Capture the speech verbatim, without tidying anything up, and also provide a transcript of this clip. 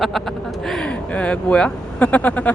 에, 뭐야?